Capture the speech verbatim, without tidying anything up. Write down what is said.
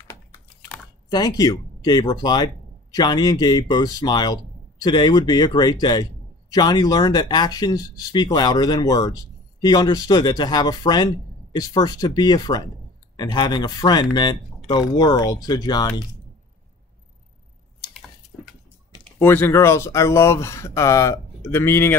Thank you, Gabe replied. Johnny and Gabe both smiled. Today would be a great day. Johnny learned that actions speak louder than words. He understood that to have a friend is first to be a friend, and having a friend meant the world to Johnny. Boys and girls, I love uh, the meaning of